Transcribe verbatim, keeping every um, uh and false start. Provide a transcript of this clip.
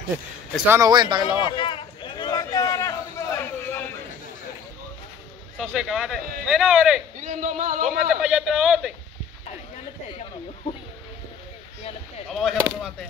Eso es a noventa que la baja. Eso sí, que bate. Menores, póngate para allá atrás, ote. Vamos a ver si lo que batea.